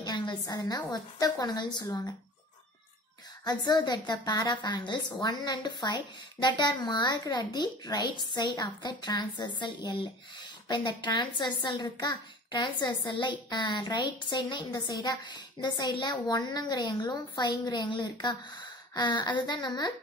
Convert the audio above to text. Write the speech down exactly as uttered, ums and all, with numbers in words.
Angles, அதனா ஒத்த கோணங்கள்னு சொல்லுவாங்க. Observe that the pair of angles one and five that are marked at the right side of the transversal L. இப்போ இந்த transversal இருக்கா, டிரான்ஸ்வர்சல்ல right சைடுனா இந்த சைடா, இந்த சைடில் ஒன்னுங்கிற ஆங்கிளும் ஃபைவ்ங்கிற ஆங்கிளும் இருக்கா, அதுதான் நம்ம.